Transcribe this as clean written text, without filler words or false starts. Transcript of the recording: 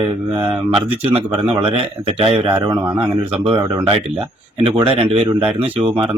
മർദ്ദിച്ചു എന്നൊക്കെ പറയുന്നത് വളരെ തെറ്റായ ഒരു ആരോപണമാണ്. അങ്ങനെ ഒരു സംഭവം അവിടെ ഉണ്ടായിട്ടില്ല. എന്റെ കൂടെ രണ്ടുപേരുണ്ടായിരുന്നു. ശിവകുമാർ.